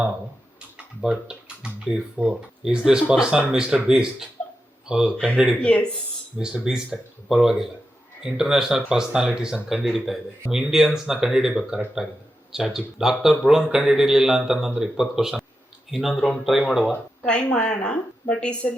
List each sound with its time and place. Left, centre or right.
1.0 s speech: centre
5.1 s speech: centre
6.3 s speech: centre
16.9 s speech: centre